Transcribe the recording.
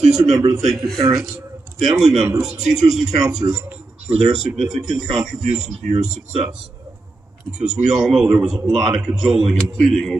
Please remember to thank your parents, family members, teachers, and counselors for their significant contribution to your success, because we all know there was a lot of cajoling and pleading.